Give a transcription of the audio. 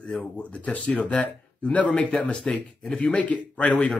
The tafsir of that. You'll never make that mistake. And if you make it, right away you're going to